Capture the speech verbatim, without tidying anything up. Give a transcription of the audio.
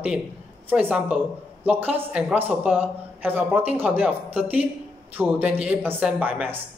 For example, locusts and grasshopper have a protein content of thirteen to twenty-eight percent by mass.